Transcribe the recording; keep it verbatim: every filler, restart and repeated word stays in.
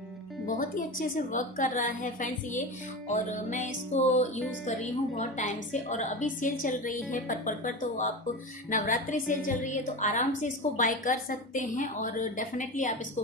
बहुत ही अच्छे से वर्क कर रहा है फ्रेंड्स ये, और मैं इसको यूज़ कर रही हूँ बहुत टाइम से। और अभी सेल चल रही है पर्पल पर, तो आप नवरात्रि सेल चल रही है तो आराम से इसको बाय कर सकते हैं और डेफिनेटली आप इसको।